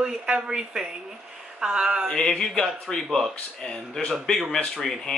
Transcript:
Everything. If you've got 3 books and there's a bigger mystery in hand,